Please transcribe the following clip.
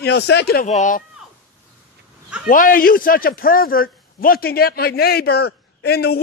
You know, second of all, why are you such a pervert looking at my neighbor in the